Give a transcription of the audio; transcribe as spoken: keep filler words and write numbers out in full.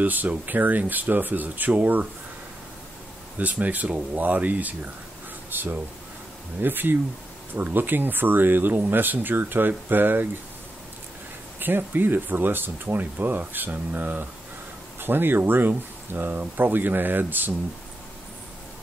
So carrying stuff is a chore. This makes it a lot easier. So if you are looking for a little messenger type bag, can't beat it for less than twenty bucks, and uh, plenty of room. Uh, I'm probably gonna add some